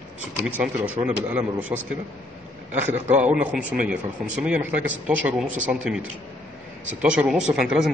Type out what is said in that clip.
600 سم لو شاورنا بالقلم الرصاص كده، آخر قراءة قلنا 500، فال 500 محتاجه 16.5 سنتيمتر، 16 ونص، فانت لازم.